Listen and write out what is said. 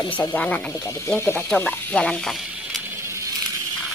Bisa jalan adik-adik ya, kita coba jalankan.